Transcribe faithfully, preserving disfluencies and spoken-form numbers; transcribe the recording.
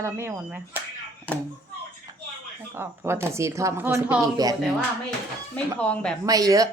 คาราเมลเห็นไหม อืม แล้วก็ออก เพราะว่าถ้าสีทองมัน โทน ก็จะเป็น ทองอยู่ อีกแบบหนึง แต่ว่าไม่ไม่ทองแบบ ไม่เยอะ